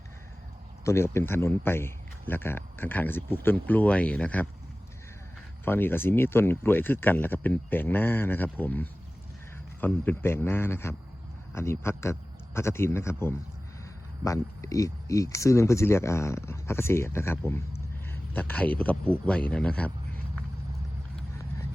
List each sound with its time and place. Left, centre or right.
0.9 s a man's voice: centre
5.6 s a man's voice: centre